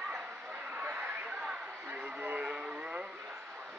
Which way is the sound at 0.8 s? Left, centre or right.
Right.